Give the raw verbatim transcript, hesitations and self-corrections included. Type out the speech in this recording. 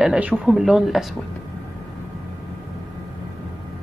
لأن أشوفهم اللون الأسود.